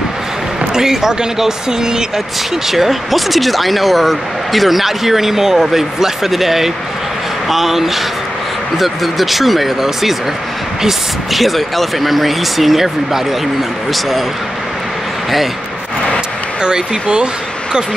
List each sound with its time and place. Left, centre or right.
0.6 s speech: centre
2.7 s speech: centre
16.6 s speech: right